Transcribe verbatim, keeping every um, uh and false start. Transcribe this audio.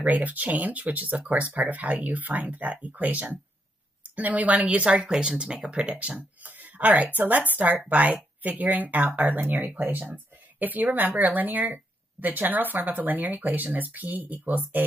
Rate of change, which is of course part of how you find that equation. And then we want to use our equation to make a prediction. All right, so let's start by figuring out our linear equations. If you remember, a linear, the general form of a linear equation is P equals A.